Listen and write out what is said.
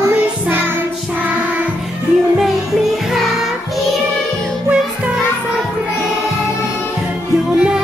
Sunshine, you make me happy when skies are gray. You'll